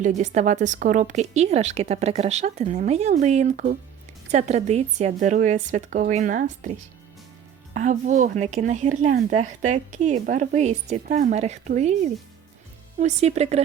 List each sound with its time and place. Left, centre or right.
0.0 s a woman's voice: right
7.7 s a woman's voice: right
13.0 s a woman's voice: right